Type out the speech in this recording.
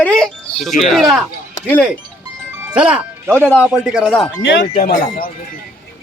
सुखी राहा. दिले. चला जाऊ द्या, दावा पलटी करा जा टायमाला.